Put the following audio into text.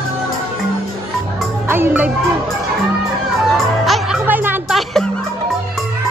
Ay, yung live ko. Ay, ako ba inaantay?